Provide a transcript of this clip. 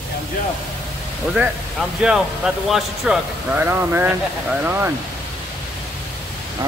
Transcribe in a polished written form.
I'm Joe. What was that? I'm Joe, about to wash the truck. Right on, man. Right on. All